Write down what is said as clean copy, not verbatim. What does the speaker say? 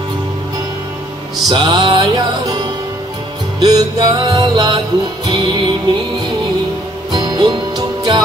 Sayang, dengar lagu ini untuk.